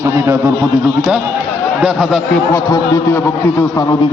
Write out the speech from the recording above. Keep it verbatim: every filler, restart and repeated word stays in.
Metre দৌড় প্রতিযোগিতা। দেখা যাক কে প্রথম, দ্বিতীয় এবং তৃতীয় স্থান অধিকার।